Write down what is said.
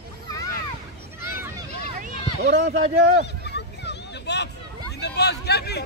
Seorang saja. In the box, Gabby.